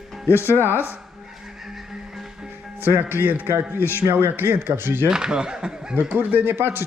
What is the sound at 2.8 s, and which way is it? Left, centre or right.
Speech, right.